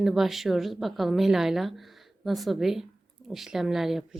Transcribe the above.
Şimdi başlıyoruz. Bakalım Ela'yla nasıl bir işlemler yapacağız.